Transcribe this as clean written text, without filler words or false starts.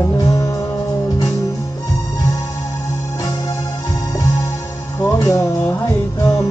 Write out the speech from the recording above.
น้ำ ขออย่าให้ทำ